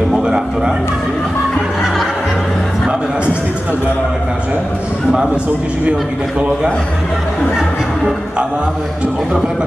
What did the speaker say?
Moderátora. Máme rasistického zverolekáře, máme soutěživého gynekológa a máme, čo Ondro, prepáč,